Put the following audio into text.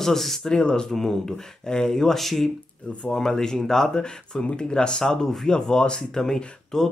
As estrelas do mundo. Eu achei de forma legendada, foi muito engraçado ouvir a voz e também todo.